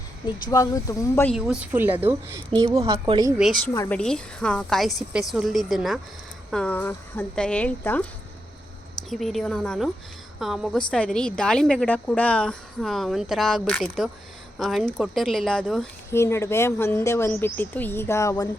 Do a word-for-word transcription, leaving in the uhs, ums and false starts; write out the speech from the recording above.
ನಿಜವಾಗ್ಲೂ ತುಂಬ ಯೂಸ್ಫುಲ್ ಅದು. ನೀವು ಹಾಕ್ಕೊಳ್ಳಿ, ವೇಸ್ಟ್ ಮಾಡಬೇಡಿ ಕಾಯಿ ಸಿಪ್ಪೆ ಸುಲಿದಿದ್ದನ್ನು ಅಂತ ಹೇಳ್ತಾ ಈ ವಿಡಿಯೋನ ನಾನು ಮುಗಿಸ್ತಾ ಇದ್ದೀನಿ. ಈ ದಾಳಿಂಬೆ ಗಿಡ ಕೂಡ ಒಂಥರ ಆಗಿಬಿಟ್ಟಿತ್ತು, ಹಣ್ಣು ಕೊಟ್ಟಿರಲಿಲ್ಲ ಅದು. ಈ ನಡುವೆ ಒಂದೇ ಒಂದು ಬಿಟ್ಟಿತ್ತು, ಈಗ ಒಂದು.